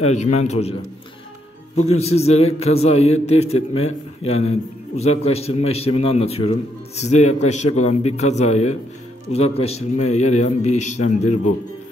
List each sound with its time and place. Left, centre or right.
0.0 s a man's voice: left
2.0 s a man's voice: left